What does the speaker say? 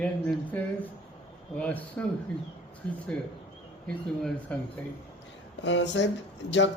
त्यानंतरच वास्तव चित्र हे तुम्हाला सांगता येईल. साहेब.